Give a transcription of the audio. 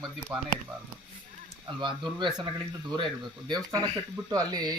ಮದ್ಯಪಾನ ಇರಬಾರ್ದು ಅಲ್ವಾ? ದುರ್ವ್ಯಸನಗಳಿಂದ ದೂರ ಇರಬೇಕು. ದೇವಸ್ಥಾನ ಕಟ್ಟಿಬಿಟ್ಟು ಅಲ್ಲಿ.